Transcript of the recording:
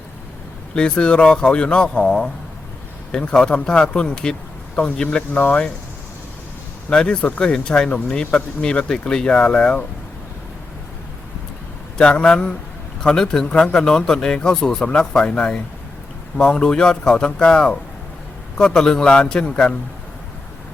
หลี่ซือรอเขาอยู่นอกหอ เห็นเขาทำท่าครุ่นคิดต้องยิ้มเล็กน้อย ในที่สุดก็เห็นชายหนุ่มนี้มีปฏิกิริยาแล้ว จากนั้นเขานึกถึงครั้งกระโน้นตนเองเข้าสู่สำนักฝ่ายใน มองดูยอดเขาทั้งเก้า ก็ตะลึงลานเช่นกัน